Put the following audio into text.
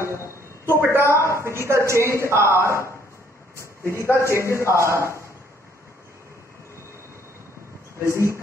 तो बेटा physical changes are.